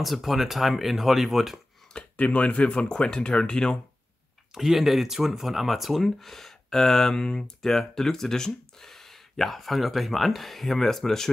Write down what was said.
Once Upon a Time in Hollywood, dem neuen Film von Quentin Tarantino. Hier in der Edition von Amazon, der Deluxe Edition. Ja, fangen wir auch gleich mal an. Hier haben wir erstmal das schöne